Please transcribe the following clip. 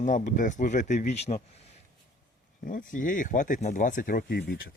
Вона буде служити вічно. Ну, цієї хватить на 20 років і більше.